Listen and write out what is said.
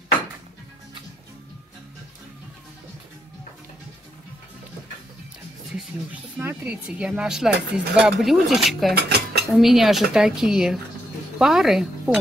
Смотрите, я нашла здесь два блюдечка. У меня же такие пары.